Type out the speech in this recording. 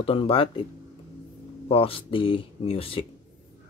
But it paused the music.